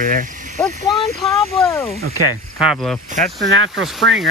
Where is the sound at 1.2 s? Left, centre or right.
Centre.